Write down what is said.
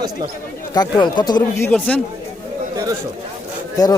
কাকরোল কত করে বিক্রি করছেন? 1300।